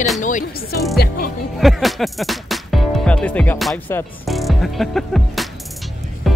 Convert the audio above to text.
Get annoyed. So down. At least they got 5 sets.